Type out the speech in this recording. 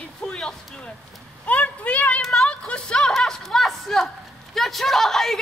In Feuersglut. Und wie im Markus so hast quasseln, der Schullerei.